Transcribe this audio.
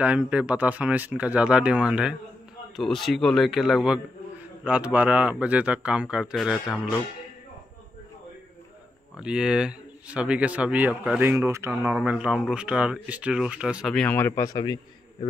Time पे बतासा machine का ज़्यादा डिमांड है, तो उसी को लेके लगभग रात 12 बजे तक काम करते रहते हैं हम लोग। और ये सभी के सभी आपका ring roaster, normal round roaster, steel roaster सभी हमारे पास अभी।